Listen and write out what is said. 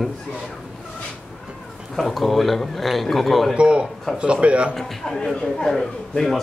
Coco, never mind. Coco. Coco, stop it, ah. Then you must.